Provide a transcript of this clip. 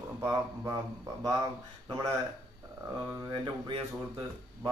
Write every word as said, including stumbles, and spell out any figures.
നമ്മുടെ എന്റെ പ്രിയ സുഹൃത്ത്.